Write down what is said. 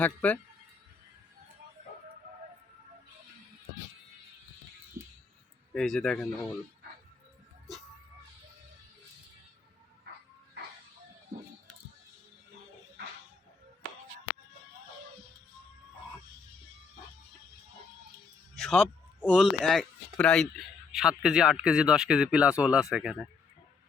থাকবে। এই যে দেখেন ওল। সব ওল এক প্রায় 7 KG, 8 KG, 10 KG plus ওল আছে এখানে।